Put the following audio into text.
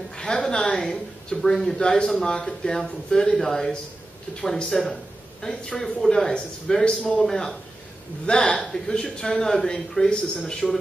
Have an aim to bring your days on market down from 30 days to 27. Only 3 or 4 days. It's a very small amount. That, because your turnover increases in a shorter